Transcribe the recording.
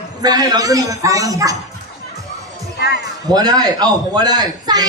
แม่ให้เราขึ้นมา ใส่ หัวได้ เอาหัวได้ ใส่